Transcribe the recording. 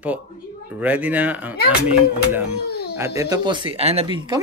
Po, ready na ang aming ulam. At ito po si Anna B. Come.